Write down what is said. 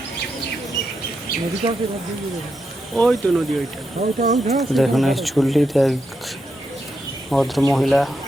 ওই তো নদী ওইটা। দেখুন, এই চুল্লিতে এক ভদ্র মহিলা।